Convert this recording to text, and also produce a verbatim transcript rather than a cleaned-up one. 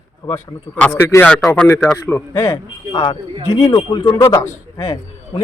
সবার সামনে চোখে। আজকে কি আরেকটা অফার নিতে আসলো? হ্যাঁ, আর যিনি নকুলচন্দ্র দাস, হ্যাঁ, উনি।